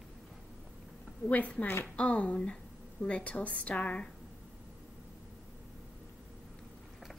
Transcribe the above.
With my own little star.